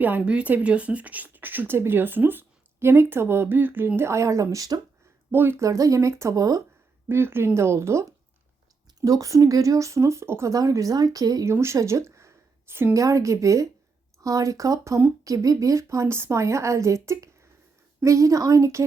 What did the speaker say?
Yani büyütebiliyorsunuz, küçültebiliyorsunuz. Yemek tabağı büyüklüğünde ayarlamıştım. Boyutları da yemek tabağı büyüklüğünde oldu. Dokusunu görüyorsunuz. O kadar güzel ki yumuşacık, sünger gibi, harika, pamuk gibi bir pandispanya elde ettik. Ve yine aynı